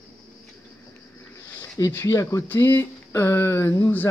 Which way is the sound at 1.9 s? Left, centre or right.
Left.